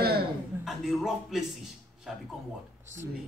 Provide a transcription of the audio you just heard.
And the rough places shall become what? Smooth.